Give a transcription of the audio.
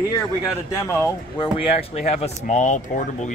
Here we got a demo where we actually have a small portable